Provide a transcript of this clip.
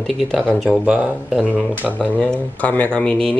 Nanti kita akan coba, dan katanya kamera mini ini